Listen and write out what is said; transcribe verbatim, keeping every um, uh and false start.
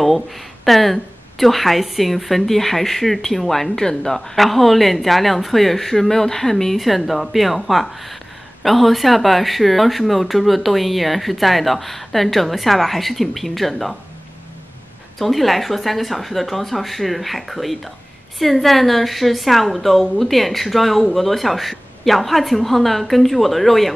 但就还行，粉底还是挺完整的。然后脸颊两侧也是没有太明显的变化。然后下巴是当时没有遮住的痘印依然是在的，但整个下巴还是挺平整的。总体来说，三个小时的妆效是还可以的。现在呢是下午的五点，持妆有五个多小时。氧化情况呢，根据我的肉眼。